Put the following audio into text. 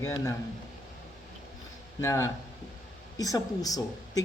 Na isa puso.